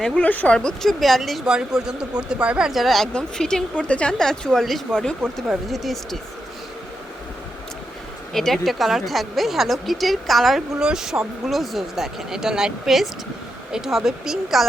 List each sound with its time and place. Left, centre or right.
0.2 s speech: left
0.5 s a woman's voice: centre
5.6 s a woman's voice: centre
8.3 s a woman's voice: centre